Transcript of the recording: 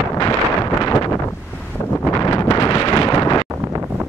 (no speech)